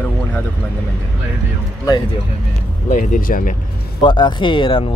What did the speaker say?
هذوك ما عندنا ما ندير. الله يهديهم. الله يهديهم، الله يهدي الجميع. وأخيرا.